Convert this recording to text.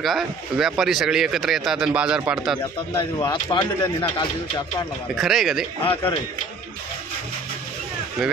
का व्यापारी सगळे एकत्र येतात आणि बाजार पाडतात? येतात नाही, आज पाडले त्यांनी ना, कालच्या दिवशी आज पाडला बाजार. खरं आहे का ते? हा, खरं आहे.